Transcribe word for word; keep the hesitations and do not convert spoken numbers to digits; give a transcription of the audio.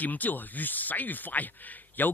劍招啊，越使越快，有。